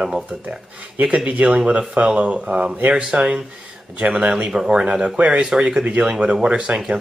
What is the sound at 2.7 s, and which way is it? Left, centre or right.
Speech, right.